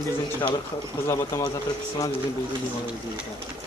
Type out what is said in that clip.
Benzin chiqadi, bir Qiziloboddan borsa turib benzin bemalol o'zi yetadi.